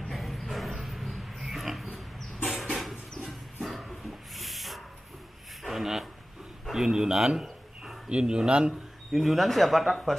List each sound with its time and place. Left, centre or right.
0.1 s dog: centre
0.8 s a sound: centre
6.7 s a man's voice: centre
7.4 s a sound: centre
8.1 s a man's voice: centre
9.1 s speech: centre